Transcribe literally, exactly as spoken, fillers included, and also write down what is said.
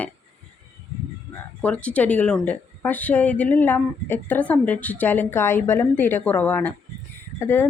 കുറച്ച് ചെടികളുണ്ട്. പക്ഷേ ഇതിലെല്ലാം എത്ര സംരക്ഷിച്ചാലും കായ്ഫലം തീരെ കുറവാണ്. അത്.